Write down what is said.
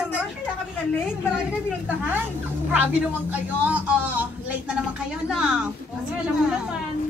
Kaya kami na late. Marami kami pinuntahan. Grabe naman kayo. Oh, late na naman kayo na. Oo nga, alam mo naman.